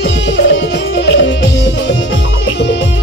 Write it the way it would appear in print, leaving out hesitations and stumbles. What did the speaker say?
(no speech)